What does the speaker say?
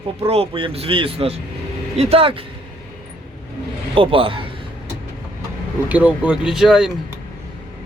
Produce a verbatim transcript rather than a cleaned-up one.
Попробуємо, звісно ж. І так. Опа. Блокировку виключаємо.